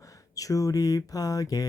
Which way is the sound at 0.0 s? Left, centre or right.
Left.